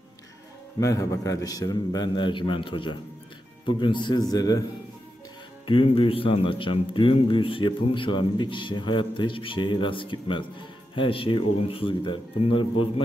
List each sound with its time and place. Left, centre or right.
0.7 s a man's voice: centre
5.7 s speech: left